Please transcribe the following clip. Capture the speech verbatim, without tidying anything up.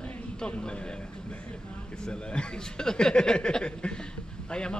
Totto. Ne, ne, kisele. Aya.